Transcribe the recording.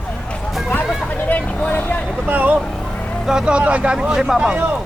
Bago sa kanila, hindi ko alam yan. Ito pa, oh. Ito, ang gamit ko sa ibabaw.